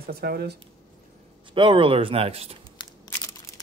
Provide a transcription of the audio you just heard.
That's how it is. Spell Ruler's next.